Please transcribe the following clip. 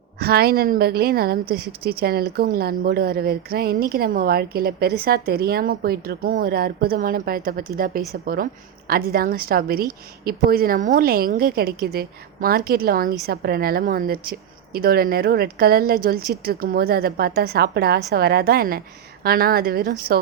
Hi நண்பர்களே, நலம் 360 சேனலுக்கு உங்களை அன்போடு வரவேற்கிறேன். இன்றைக்கி நம்ம வாழ்க்கையில் பெருசாக தெரியாமல் போயிட்டுருக்கோம் ஒரு அற்புதமான பழத்தை பற்றி தான் பேச போகிறோம். அதுதாங்க ஸ்ட்ராபெரி. இப்போது இது நம்ம ஊரில் எங்கே கிடைக்கிது? மார்க்கெட்டில் வாங்கி சாப்பிட்ற நிலமை வந்துருச்சு. இதோட நிறம் ரெட் கலரில் ஜொலிச்சிட்டு இருக்கும்போது அதை பார்த்தா சாப்பிட ஆசை வராதா என்ன? ஆனால் அது வெறும்.